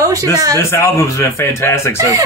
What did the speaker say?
This album's been fantastic so far.